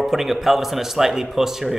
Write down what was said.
Putting your pelvis in a slightly posterior